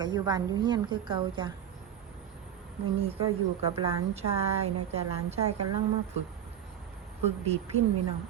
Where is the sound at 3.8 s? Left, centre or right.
Right.